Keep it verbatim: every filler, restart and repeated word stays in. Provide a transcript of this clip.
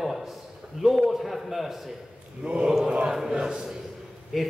Voice. Lord, have mercy. Lord, have mercy. If